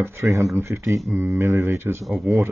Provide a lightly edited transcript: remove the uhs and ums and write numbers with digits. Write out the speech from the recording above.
350 milliliters of water.